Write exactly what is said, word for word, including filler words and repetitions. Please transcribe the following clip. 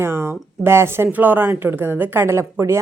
ബേസൻ ഫ്ലോറാണ് ഇട്ട് കൊടുക്കുന്നത്. കടലപ്പൊടി.